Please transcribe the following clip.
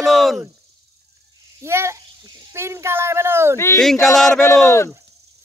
Balloon. Pink colour balloon. Pink colour balloon.